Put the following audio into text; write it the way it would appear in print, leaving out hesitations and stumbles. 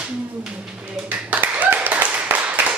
Yay.